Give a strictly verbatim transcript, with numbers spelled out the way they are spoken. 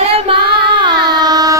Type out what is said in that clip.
Mama.